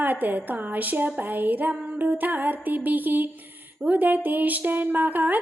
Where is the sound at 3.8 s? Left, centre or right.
Right.